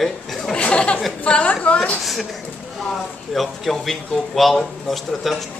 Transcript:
Fala agora. Porque é um vinho com o qual nós tratamos.